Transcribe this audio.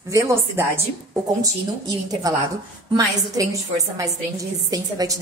Velocidade, o contínuo e o intervalado, mais o treino de força, mais o treino de resistência vai te